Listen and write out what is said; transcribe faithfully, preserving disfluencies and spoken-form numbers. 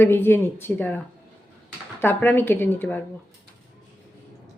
ভিজিয়ে নিচ্ছি, দাঁড়াও, তারপরে আমি কেটে নিতে পারবো।